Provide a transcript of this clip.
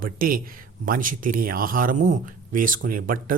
కాబట్టి మనిషి తినే ఆహారము, వేసుకునే బట్టలు.